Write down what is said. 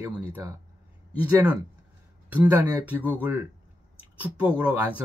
때문이다. 이제는 분단의 비극을 축복으로 완성.